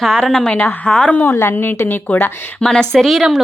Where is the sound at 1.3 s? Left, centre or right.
Left.